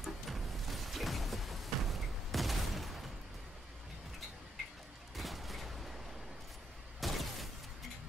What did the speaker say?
(no speech)